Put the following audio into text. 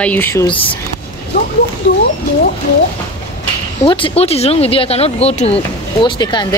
Buy you shoes. No. What is wrong with you? I cannot go to wash the car and then.